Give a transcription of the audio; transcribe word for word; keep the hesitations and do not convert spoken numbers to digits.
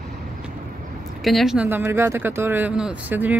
Конечно, там ребята, которые, ну, все.